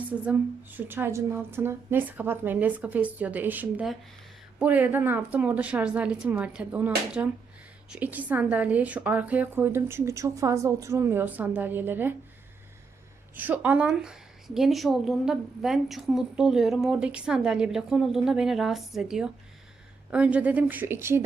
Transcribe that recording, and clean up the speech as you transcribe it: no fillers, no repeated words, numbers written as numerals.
Sızım şu çaycının altını. Neyse kapatmayayım. Nescafe istiyordu eşim de. Buraya da ne yaptım? Orada şarj aletim var tabii. Onu alacağım. Şu iki sandalyeyi şu arkaya koydum. Çünkü çok fazla oturulmuyor o sandalyelere. Şu alan geniş olduğunda ben çok mutlu oluyorum. Orada iki sandalye bile konulduğunda beni rahatsız ediyor. Önce dedim ki şu ikiyi de